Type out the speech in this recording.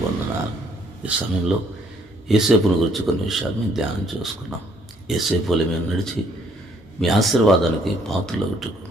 వందనాలు. ఈ సమయంలో యోసేపును గురించి కొన్ని విషయాలు మేము ధ్యానం చేసుకున్నాం. యోసేపులు మేము నడిచి మీ ఆశీర్వాదానికి పాత్రలు.